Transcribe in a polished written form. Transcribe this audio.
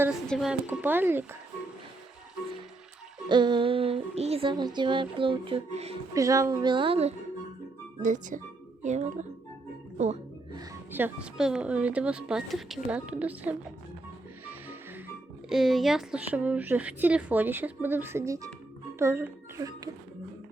Зараз одягаємо купальник. І зараз одягаємо знову цю піжаму Мілани. Де це? Є вона? О, все, спимо, йдемо спати в кімнату до себе. Ясно, що ми вже в телефоні зараз будемо сидіти. Тоже трошки.